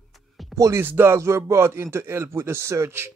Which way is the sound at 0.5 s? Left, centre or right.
Right.